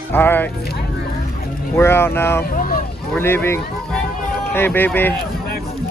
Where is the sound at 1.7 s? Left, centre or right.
Centre.